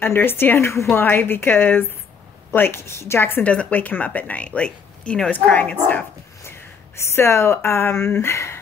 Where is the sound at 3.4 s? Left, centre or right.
Left.